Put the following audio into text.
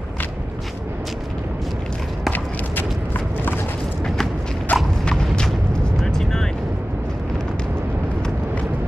13-9.